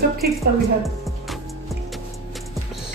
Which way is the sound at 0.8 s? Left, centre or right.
Centre.